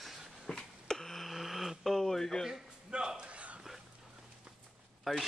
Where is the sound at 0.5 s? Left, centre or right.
Centre.